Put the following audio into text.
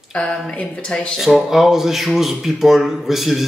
invitation. So how the shoes people receive?